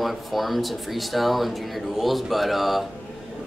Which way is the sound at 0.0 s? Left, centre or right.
Centre.